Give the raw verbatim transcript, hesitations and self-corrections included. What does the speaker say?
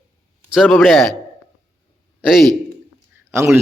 चल बाबड्या, ऐ आंघोळी.